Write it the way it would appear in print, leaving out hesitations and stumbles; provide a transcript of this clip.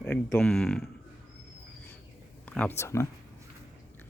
একদম আবছা না।